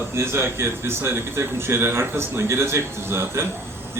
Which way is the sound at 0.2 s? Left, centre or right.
Right.